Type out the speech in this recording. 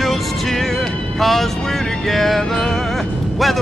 Cheer, 'cause we're together. Whether